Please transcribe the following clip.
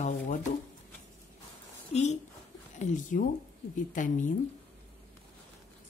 Воду и лью витамин.